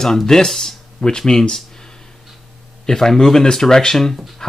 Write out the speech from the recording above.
On this, which means if I move in this direction,